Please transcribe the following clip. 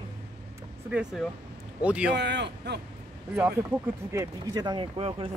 수리했어요. 어디요? 형. 여기 앞에 포크 2개 미기재 당했고요. 그래서.